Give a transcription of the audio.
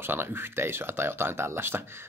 Osana yhteisöä tai jotain tällaista.